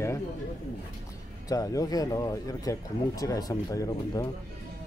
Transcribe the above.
자, 여기에는 이렇게 구멍찌가 있습니다, 여러분들.